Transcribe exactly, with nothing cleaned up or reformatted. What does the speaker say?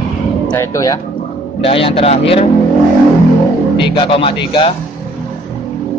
Nah itu ya. Dan yang terakhir tiga koma tiga.